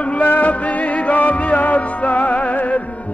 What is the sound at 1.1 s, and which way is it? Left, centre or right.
Music, left.